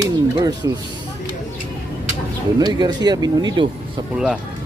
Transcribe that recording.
Versus Bunoy Garcia Binunido sa pula.